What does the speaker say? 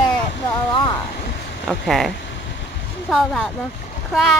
It belongs. Okay. It's all about the crab.